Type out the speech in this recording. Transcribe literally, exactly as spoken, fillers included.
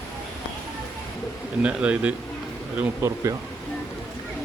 പിന്നെ അതായത് ഒരു മുപ്പത് റുപ്യ.